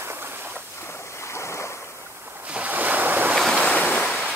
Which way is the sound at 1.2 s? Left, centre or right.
Left.